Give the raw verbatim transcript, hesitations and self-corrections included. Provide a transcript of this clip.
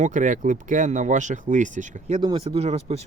Мокре, як липке на ваших листячках. Я думаю, це дуже розповсюджено.